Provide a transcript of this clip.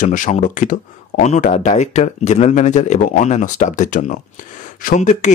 জন্য সংরক্ষিত, অন্যটা director, general manager এবং অন্যান্য স্টাফদের জন্য। সোমদেবকে